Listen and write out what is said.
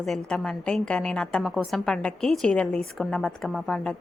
వెళ్తామంటే ఇంకా నేను అత్తమ్మ కోసం పండక్కి చీరలు తీసుకున్నా, బతుకమ్మ పండగ.